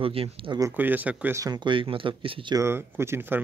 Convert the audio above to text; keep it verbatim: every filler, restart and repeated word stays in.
होगी। अगर कोई ऐसा क्वेश्चन, कोई मतलब किसी कुछ इन्फॉर्मेशन।